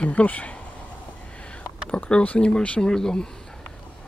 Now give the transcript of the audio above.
Замерз. Покрылся небольшим льдом.